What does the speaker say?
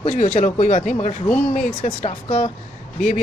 कुछ भी हो, चलो कोई बात नहीं, मगर रूम में इसका स्टाफ का बिहेवियर।